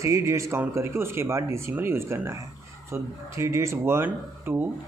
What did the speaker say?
3 digits count करके उसके बाद डेसिमल यूज़ करना है। सो 3 digits 1 2।